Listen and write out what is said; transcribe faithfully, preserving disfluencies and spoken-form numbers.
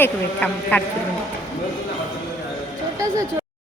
एक मिनिट, थांब, काढते मी. छोटासा.